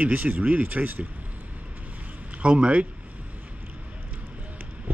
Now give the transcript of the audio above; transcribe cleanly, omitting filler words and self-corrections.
This is really tasty. Homemade.